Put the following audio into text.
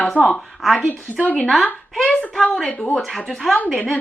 아기 기저귀나 페이스 타올에도 자주 사용되는.